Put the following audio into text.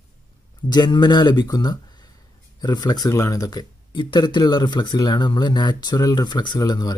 ജന്മനാ ലഭിക്കുന്ന റിഫ്ലക്സുകളാണ് ഇതൊക്കെ. ഇത്തരത്തിലുള്ള റിഫ്ലക്സുകളാണ് നമ്മൾ നാച്ചുറൽ റിഫ്ലക്സുകൾ എന്ന് പറയുന്നത്.